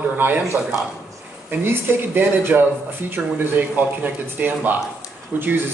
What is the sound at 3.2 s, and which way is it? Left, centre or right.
Speech, centre.